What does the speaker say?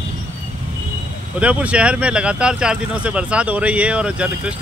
उदयपुर शहर में लगातार 4 दिनों से बरसात हो रही है और कृष्ण।